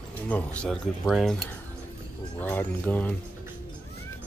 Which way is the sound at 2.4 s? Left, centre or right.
Centre.